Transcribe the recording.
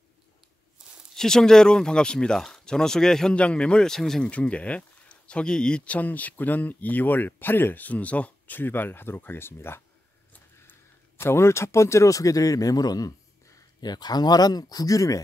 시청자 여러분 반갑습니다. 전원속의 현장 매물 생생중계 서기 2019년 2월 8일 순서 출발하도록 하겠습니다. 자, 오늘 첫 번째로 소개드릴 매물은 광활한 국유림에